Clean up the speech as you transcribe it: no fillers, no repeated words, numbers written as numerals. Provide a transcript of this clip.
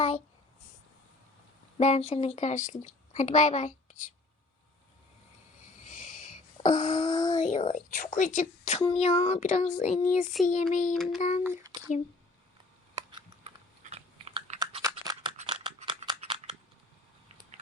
Ben seni karşılayayım. Hadi bay bay. Ay ay, çok acıktım ya. Biraz en iyisi yemeğimden dökeyim.